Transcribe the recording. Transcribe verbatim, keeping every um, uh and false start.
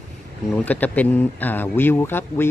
ตรงนู้นก็จะเป็นอ่าวิวครับวิว